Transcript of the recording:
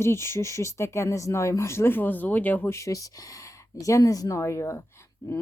Річчю щось таке, не знаю, можливо, з одягу щось, я не знаю.